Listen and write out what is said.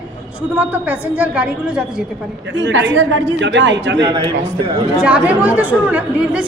শুধুমাত্র প্যাসেঞ্জার গাড়িগুলো যাতে যেতে পারে। প্যাসেঞ্জার গাড়ি যদি যায়, যাবে বলতে শুনুন, নির্দেশ।